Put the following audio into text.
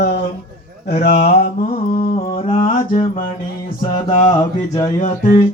रामो राजमणि सदा विजयते।